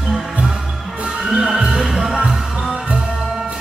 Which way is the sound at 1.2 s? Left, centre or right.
Centre.